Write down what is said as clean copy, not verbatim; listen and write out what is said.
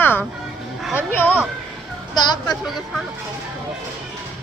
아니야. 나 아까 저기 사놓고.